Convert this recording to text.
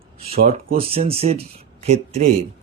Short কোশ্চেন্সের ক্ষেত্রে।